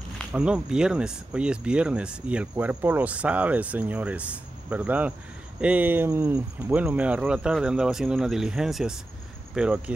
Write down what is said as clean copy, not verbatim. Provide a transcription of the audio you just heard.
Oh, no, viernes, hoy es viernes y el cuerpo lo sabe, señores, ¿verdad? Bueno, me agarró la tarde, andaba haciendo unas diligencias, pero aquí.